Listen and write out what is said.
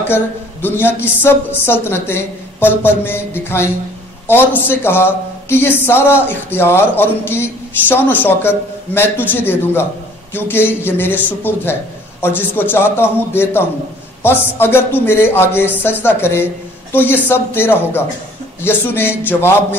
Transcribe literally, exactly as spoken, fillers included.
कर दुनिया की सब सल्तनतें पल पल में दिखाईं और उससे कहा कि ये सारा इख्तियार और उनकी शान और शौकत मैं तुझे दे दूंगा, क्योंकि ये मेरे सुपुर्द है और जिसको चाहता हूँ देता हूँ। बस अगर तू मेरे आगे सजदा करे तो ये सब तेरा होगा। यसु ने जवाब में।